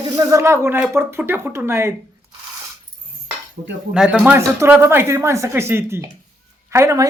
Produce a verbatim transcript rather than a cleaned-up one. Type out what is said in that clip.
नजर लागू नाही, परत फुट्या फुटून नाहीत. कुठे? नाही तर माणसं, तुला तर माहिती आहे माणसं कशी आहे ती, आहे ना माहिती?